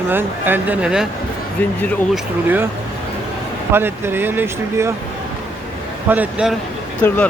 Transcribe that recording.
Hemen elden ele zincir oluşturuluyor. Paletlere yerleştiriliyor. Paletler tırlara.